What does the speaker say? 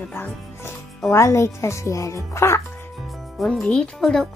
The bank. A while later she heard a crack. One beautiful duck.